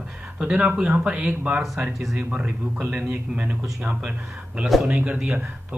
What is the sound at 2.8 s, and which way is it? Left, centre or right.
Speech, right.